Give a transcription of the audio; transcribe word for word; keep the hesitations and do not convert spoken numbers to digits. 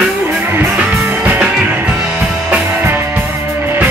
Doing wrong.